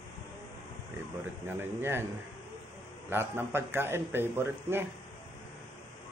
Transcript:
Favorite niya rin yan. Lahat ng pagkain, favorite niya.